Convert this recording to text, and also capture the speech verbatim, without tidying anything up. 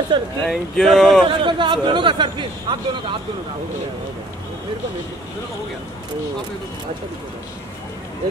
Thank you. आप दोनों का सर प्लीज, आप दोनों का, आप दोनों का, मेरे को मेरे को दोनों का हो गया। आप मेरे को।